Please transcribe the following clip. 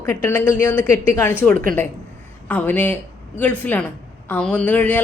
കെട്ടണമെങ്കിൽ നീ ഒന്ന് കെട്ടി കാണിച്ചു കൊടുക്കണ്ടേ? അവന് ഗൾഫിലാണ്. അവൻ വന്നു കഴിഞ്ഞാൽ.